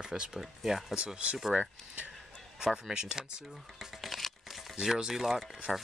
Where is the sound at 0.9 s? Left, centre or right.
Right.